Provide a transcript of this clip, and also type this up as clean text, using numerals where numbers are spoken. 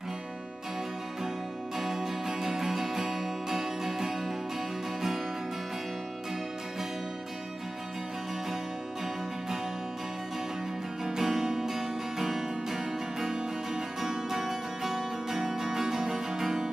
(no speech)